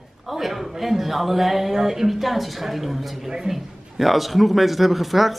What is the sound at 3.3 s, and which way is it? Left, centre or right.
Speech, centre.